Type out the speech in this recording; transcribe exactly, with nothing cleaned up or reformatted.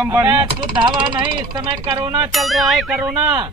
अबे शुद्ध हवा नहीं, इस समय कोरोना चल रहा है, कोरोना।